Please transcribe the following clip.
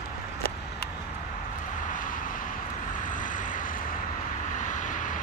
(no speech)